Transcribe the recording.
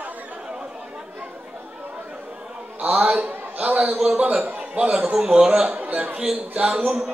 Ai, a ruac kɛ go̱o̱r bä lat kɛ thok Nuɔ̱ɔ̱rä, lakin ca ŋun.